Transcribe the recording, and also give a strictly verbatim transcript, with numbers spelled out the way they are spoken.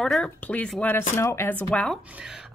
Order, please let us know as well.